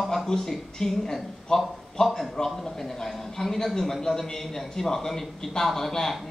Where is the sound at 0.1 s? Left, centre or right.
Centre.